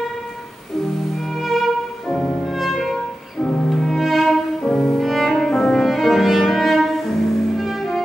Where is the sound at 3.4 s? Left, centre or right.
Left.